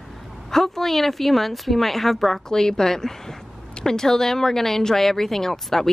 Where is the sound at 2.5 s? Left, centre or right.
Centre.